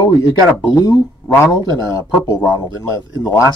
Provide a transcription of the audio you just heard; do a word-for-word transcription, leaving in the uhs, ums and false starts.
You got a blue Ronald and a purple Ronald in the, in the last.